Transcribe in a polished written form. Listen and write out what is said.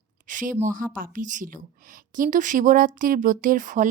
সে মহাপাপী ছিল, কিন্তু শিবরাত্রির ব্রতের ফলে।